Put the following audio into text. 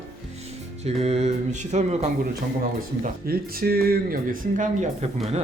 지금 시설물 광고를 점검하고 있습니다. 1층 여기 승강기 앞에 보면은